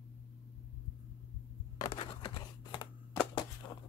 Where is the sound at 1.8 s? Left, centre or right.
Left.